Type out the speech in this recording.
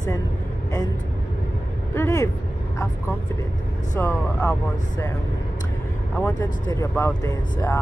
And believe, have confidence. So I wanted to tell you about this.